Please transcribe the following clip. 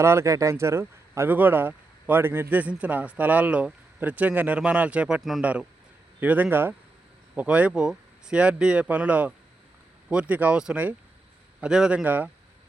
స్థలాలు కేటాయించారు. అవి కూడా వాటికి నిర్దేశించిన స్థలాల్లో ప్రత్యేకంగా నిర్మాణాలు చేపట్టనున్నారు. ఈ విధంగా ఒకవైపు సిఆర్డిఏ పనులు పూర్తి కావస్తున్నాయి. అదేవిధంగా.